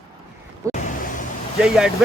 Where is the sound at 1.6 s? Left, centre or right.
Centre.